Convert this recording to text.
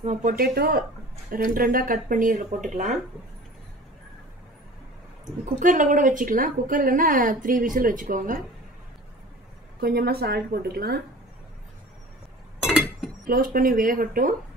நம்ம பொட்டேட்டோ ரெண்டு ரெண்டாக கட் பண்ணி இதில் போட்டுக்கலாம். குக்கரில் கூட வச்சுக்கலாம். குக்கர்லன்னா 3 விசில் வச்சுக்கோங்க. கொஞ்சமாக சால்ட் போட்டுக்கலாம். க்ளோஸ் பண்ணி வேகட்டும்.